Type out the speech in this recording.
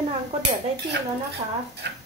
นางก็เดือดได้ที่แล้วนะคะ